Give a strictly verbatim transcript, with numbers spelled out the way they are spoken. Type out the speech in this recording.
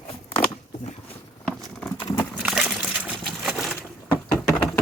นะครับ